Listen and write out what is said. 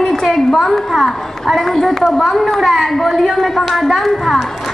नीचे एक बम था, अरे मुझे तो बम न उड़ाया, गोलियों में कहाँ दम था।